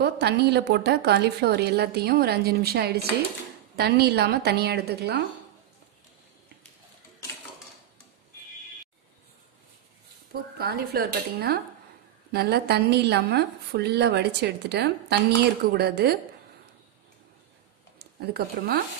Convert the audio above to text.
இப்போது தண்ணியில் போட்ட காலிஃப்ளவர் எல்லாத்தையும் ஒரு 5 நிமிஷம் ஆயிடுச்சு. தண்ணி இல்லாமல் தனியாக எடுத்துக்கலாம். இப்போது காலிஃப்ளவர் பார்த்திங்கன்னா நல்லா தண்ணி இல்லாமல் ஃபுல்லாக வடித்து எடுத்துட்டேன். தண்ணியே இருக்கக்கூடாது. அதுக்கப்புறமா